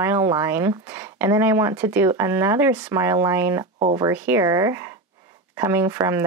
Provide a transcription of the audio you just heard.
Line. And then I want to do another smile line over here coming from